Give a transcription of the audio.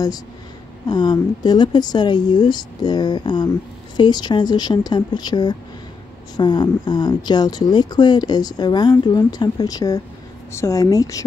The lipids that I use, their phase transition temperature from gel to liquid is around room temperature, so I make sure.